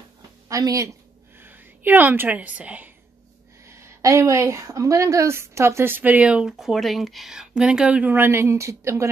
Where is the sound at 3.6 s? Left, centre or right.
Right; by 6.4 s centre.